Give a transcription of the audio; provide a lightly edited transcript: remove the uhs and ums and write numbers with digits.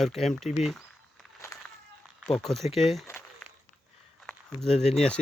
MTV পক্ষ থেকে আপনাদের নিয়ে আসি।